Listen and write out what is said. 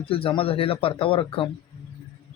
जमा झालेला परतावा रक्कम.